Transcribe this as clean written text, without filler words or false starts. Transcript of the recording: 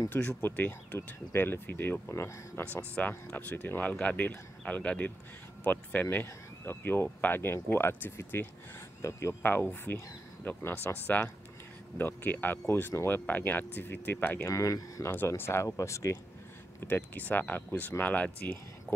Toujou pote tout bèl videyo pou nou nan sans sa. N ap swete nou al gade l, al gade l, pòt fèmen, donk yo pa gen gwo aktivite, donk yo pa ouvri, donk nan sans sa, donk akoz nou wè pa gen aktivite, pa gen moun nan zòn sa yo, paske poutèt kisa, akoz maladi.